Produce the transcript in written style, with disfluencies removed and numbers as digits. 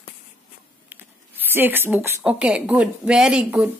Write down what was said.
Six books. Okay, good, very good.